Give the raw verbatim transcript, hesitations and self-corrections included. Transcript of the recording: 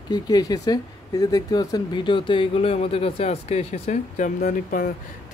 কি কি এসেছে। এই যে দেখতে পাচ্ছেন ভিডিওতে, এইগুলোই আমাদের কাছে আজকে এসেছে। জামদানি।